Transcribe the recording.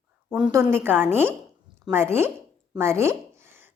ఉంటుంది కానీ మరి మరి.